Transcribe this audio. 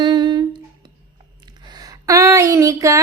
आईन का।